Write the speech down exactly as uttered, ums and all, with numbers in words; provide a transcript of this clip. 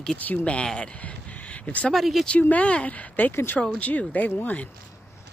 Get you mad. If somebody gets you mad, they controlled you. They won.